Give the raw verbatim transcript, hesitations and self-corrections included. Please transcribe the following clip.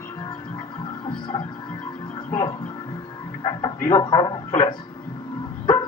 কোনো একটা প্রিয় খাবার চলে আসে।